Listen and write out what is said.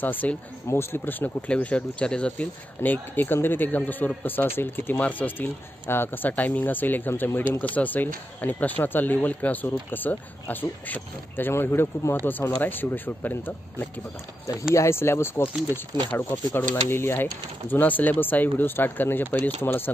असेल, मोस्टली प्रश्न कुठल्या विषयात विचारले जातील आणि एकंदरीत एक्झामचं स्वरूप कसं असेल, किती मार्क्स असतील, कसा टायमिंग असेल, एक्झामचं मीडियम कसं असेल आणि प्रश्नाचा लेवल किंवा स्वरूप कसं असू शकतं. त्याच्यामुळे व्हिडिओ खूप महत्त्वाचा होणार आहे, व्हिडिओ शेवटपर्यंत नक्की बघा. तर ही आहे सिलेबस कॉपी, ज्याची मी हार्ड कॉपी काढून आणलेली आहे. जुना सिलेबस आहे. व्हिडिओ स्टार्ट करण्याच्या पहिलेच तुम्हाला